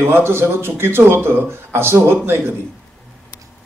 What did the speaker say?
तेव्हाच सगळं चुकीचं होतं असं होत नाही कधी.